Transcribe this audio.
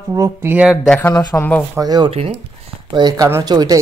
পুরো ক্লিয়ার দেখানো সম্ভব হয়ে ওঠেনি, কারণ হচ্ছে ওইটা।